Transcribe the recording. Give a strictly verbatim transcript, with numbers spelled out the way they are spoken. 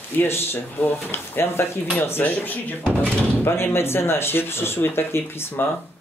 Jeszcze, bo ja mam taki wniosek. Jeszcze przyjdzie pan. Panie mecenasie, przyszły takie pisma.